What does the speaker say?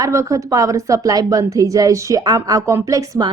વખત power supply બંધ થઈ જાય છે. આમ આ કોમ્પ્લેક્સમાં.